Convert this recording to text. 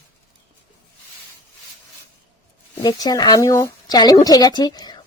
দেখছেন আমিও চালে উঠে গেছি।